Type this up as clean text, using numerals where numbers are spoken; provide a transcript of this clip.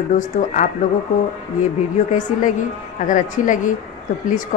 दोस्तों, आप लोगों को ये वीडियो कैसी लगी? अगर अच्छी लगी तो प्लीज़।